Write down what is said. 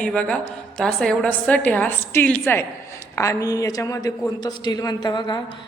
बघा, तर असा एवढा सट आहे, हा स्टीलचा आहे आणि याच्यामध्ये कोणतं स्टील म्हणता बघा.